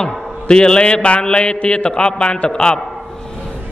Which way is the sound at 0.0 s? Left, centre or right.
Left.